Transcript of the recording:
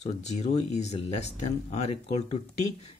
So 0 is less than or equal to t.